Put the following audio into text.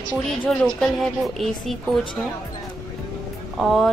पूरी जो लोकल है वो एसी कोच है और।